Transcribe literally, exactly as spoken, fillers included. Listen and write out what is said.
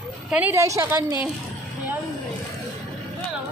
Kani dai siya kani. three hundred.